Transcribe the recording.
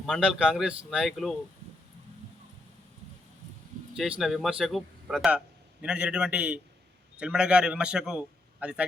మండల్ కాంగ్రెస్ నాయకులు చేసిన విమర్శకు నిన్న జరిగినటువంటి చల్మెడ గారి విమర్శకు అది.